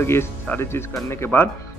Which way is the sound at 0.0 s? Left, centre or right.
Left.